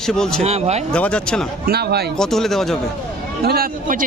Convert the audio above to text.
বলছে। হ্যাঁ ভাই। দেওয়া যাচ্ছে না? না ভাই। কত হলে দেওয়া যাবে? ধরে 25।